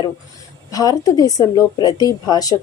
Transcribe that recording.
భారతదేశంలో ప్రతి భాషకు.